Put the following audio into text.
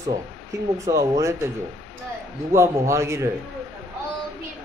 킹 목사가 원했대죠. 네. 누가 뭐 하기를? All people.